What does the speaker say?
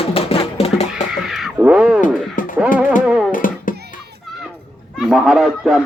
हो हो हो, महाराजच्या.